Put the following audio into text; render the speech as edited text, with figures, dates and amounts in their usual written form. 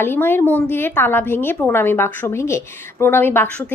কালী মায়ের মন্দিরে তালা ভেঙে প্রণামী বাক্স ভেঙে প্রণামী বাক্স।